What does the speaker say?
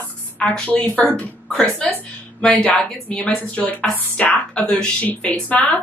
Actually, for Christmas, my dad gets me and my sister like a stack of those sheet face masks.